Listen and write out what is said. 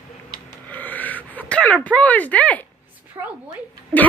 What kind of pro is that? It's pro, boy.